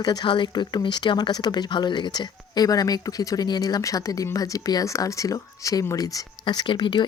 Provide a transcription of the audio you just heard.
হালকা ঝাল, একটু একটু মিষ্টি, আমার কাছে তো বেশ ভালোই লেগেছে। এবার আমি একটু খিচুড়ি নিয়ে নিলাম, সাথে ডিম ভাজি, পেঁয়াজ আর ছিল সেই মরিচ। আজকের ভিডিও।